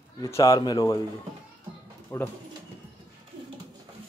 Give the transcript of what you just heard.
ये 4 में लोग अभी। उठो।